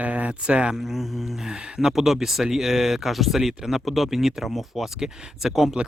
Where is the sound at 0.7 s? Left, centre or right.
Centre.